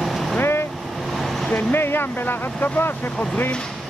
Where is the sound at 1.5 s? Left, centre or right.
Left.